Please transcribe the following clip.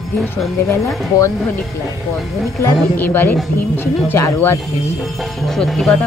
দিন সন্ধেবেলা বন্ধনী ক্লাব। বন্ধনী ক্লাবে এবারে থিম ছিল জারোয়ার ফিশিং। সত্যি কথা।